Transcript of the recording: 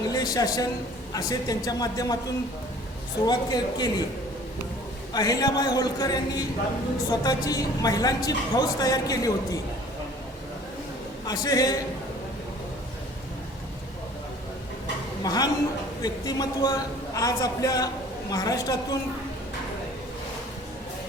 चांगले शासन असे त्यांच्या माध्यमातून सुरुवात केली. अहिल्याबाई होळकर यांनी स्वतःची महिलांची फौज तयार केली होती. असे हे महान व्यक्तिमत्व आज आपल्या महाराष्ट्रातून.